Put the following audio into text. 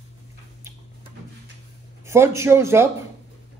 Fudd shows up.